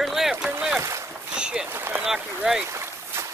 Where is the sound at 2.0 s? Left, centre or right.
Centre.